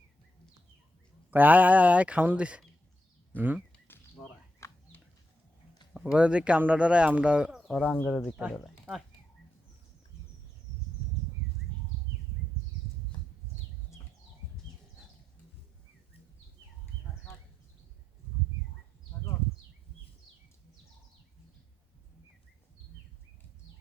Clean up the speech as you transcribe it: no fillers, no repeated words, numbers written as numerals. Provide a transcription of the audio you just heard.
কয় আয় আয় আয় আয় খাউন দিস. হুম, ওদের দিকে আমরা ডরাই, আমরা ওরা আঙ্গের দিকে ডরাই।